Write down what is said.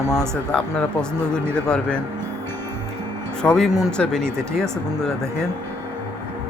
আছে, তা আপনারা পছন্দ করে নিতে পারবেন, সবই মন চাইবে নিতে, ঠিক আছে বন্ধুরা। দেখেন।